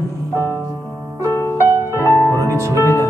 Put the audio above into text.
Bona nit, Solivella.